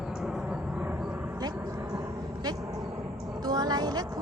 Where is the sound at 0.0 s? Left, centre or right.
Centre.